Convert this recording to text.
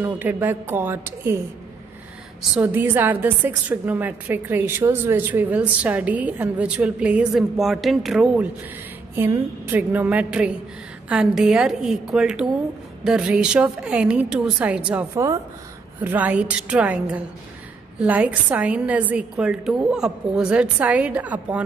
Denoted by cot A. So these are the six trigonometric ratios which we will study and which will play an important role in trigonometry, and they are equal to the ratio of any two sides of a right triangle. Like sine is equal to opposite side upon